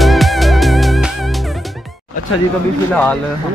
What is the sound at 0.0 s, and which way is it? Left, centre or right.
Music, centre.